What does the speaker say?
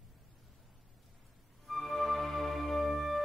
(no speech)